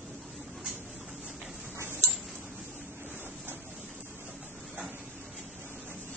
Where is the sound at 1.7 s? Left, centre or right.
Right.